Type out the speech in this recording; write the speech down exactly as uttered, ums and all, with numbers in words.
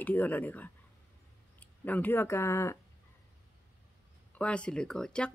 เทื่อแล้วเนี่ยค่ะ ลางเทื่อก็ ว่าสิเลยก็จัก